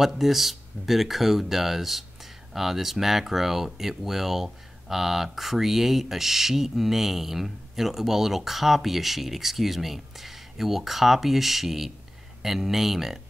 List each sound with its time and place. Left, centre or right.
0.0 s speech: centre